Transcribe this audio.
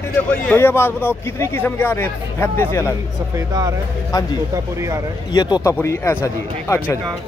तो ये बात बताओ कितनी किस्म के आ रहे हैं सफेदे से अलग? सफेदा आ रहा है। हाँ जी। तोतापुरी आ रहा है। ये तोतापुरी ऐसा जी। अच्छा जी।